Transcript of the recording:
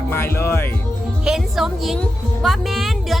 มายเลย เห็นสมหญิงว่าแม่นเดือน